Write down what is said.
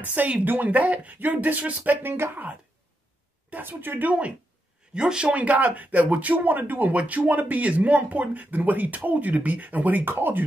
Saved doing that. You're disrespecting God. That's what you're doing. You're showing God that what you want to do and what you want to be is more important than what he told you to be and what he called you.